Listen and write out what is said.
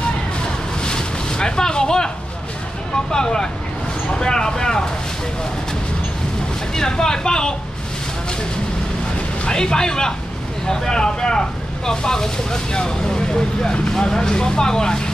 来150块啦，放150来，后壁啦，后壁啦。来，这200 150，来150啦，后壁啦，后壁啦。我150过不了食哦，放150来。